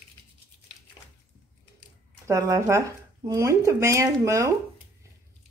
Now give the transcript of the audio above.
Pra lavar muito bem as mãos.